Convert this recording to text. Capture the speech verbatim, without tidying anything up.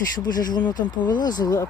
Щоб уже ж воно там повилазило, а.